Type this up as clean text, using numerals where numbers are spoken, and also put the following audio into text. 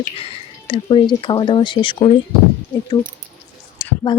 তারপরে এই যে খাওয়া দাওয়া শেষ করে একটু।